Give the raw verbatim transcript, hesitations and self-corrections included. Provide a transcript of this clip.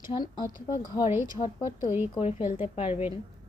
অথবা ঘরেই ঝটপট তৈরি করে ফেলতে পারবেন।